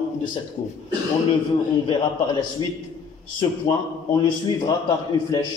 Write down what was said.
De cette courbe. On verra par la suite ce point, on le suivra par une flèche.